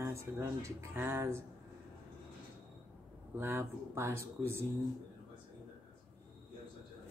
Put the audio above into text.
Sou dona de casa. Lavo, passo, cozinho.